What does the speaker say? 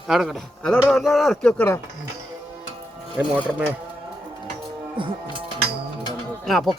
അവിടെ അതവിടെ അവിടെ ഇറക്കി വെക്കടാ. മോട്ടറിനെ. ആ.